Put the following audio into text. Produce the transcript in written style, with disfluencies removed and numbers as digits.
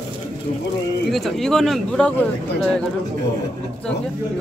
이거는 뭐라고 불러요, 이거는? 목적이요?